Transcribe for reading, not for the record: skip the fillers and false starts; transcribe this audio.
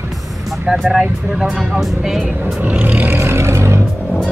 Magda-drive through daw ng kaunti.